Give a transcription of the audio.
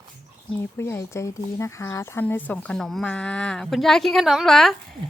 มีผู้ใหญ่ใจดีนะคะ ท่านได้ส่งขนมมา คุณยายกินขนมเหรอ?